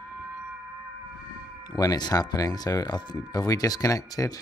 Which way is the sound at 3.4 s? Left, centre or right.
Left.